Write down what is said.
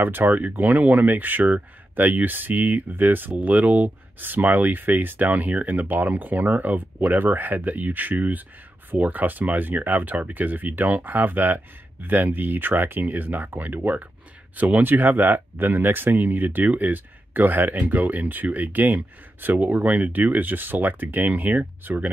Avatar, you're going to want to make sure that you see this little smiley face down here in the bottom corner of whatever head that you choose for customizing your avatar, because if you don't have that, then the tracking is not going to work. So once you have that, then the next thing you need to do is go ahead and go into a game. So what we're going to do is just select a game here. So we're going